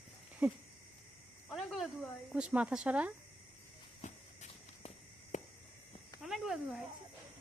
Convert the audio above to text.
অনেকগুলো ধোয়া। কুশ মাথা সরা। অনেকগুলো ধোয়া হয়েছে।